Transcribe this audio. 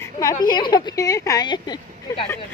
มาพี่มาพี่หาย มีการเอิน